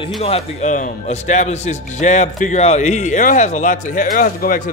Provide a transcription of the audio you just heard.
He gonna have to establish his jab, figure out. Errol has a lot to. Errol has to go back to